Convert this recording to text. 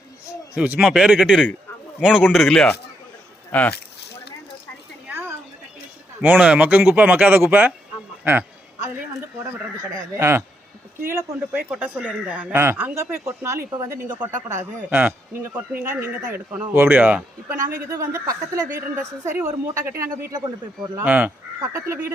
சும்மா பேரு கட்டியிருக்கு. மூணு குண்டு இருக்கு இல்லையா? ஆ. மூணுமே அந்த தனித்தனியா அவங்க கட்டி வச்சிருக்காங்க. மூணு மக்கும் குப்பை, மக்காத குப்பை. ஆமா. ஆ. அதுலயும் வந்து போட விடுறது கிடையாது. ஆ. இப்ப கீழே கொண்டு போய் கொட்ட சொல்லியிருந்தாங்க. அங்க போய் கொட்டினாலும் இப்ப வந்து நீங்க கொட்டக்கூடாது, நீங்க கொட்டினீங்கன்னா நீங்க தான் எடுக்கணும். ஓ, அப்படியா? இப்ப நாங்க இது வந்து பக்கத்துல வீடு இருந்த சரி, ஒரு மூட்டை கட்டி நாங்க வீட்டுல கொண்டு போய் போடலாம். பக்கத்துல வீடு.